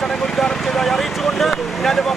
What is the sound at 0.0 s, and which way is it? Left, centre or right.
Vehicle, centre.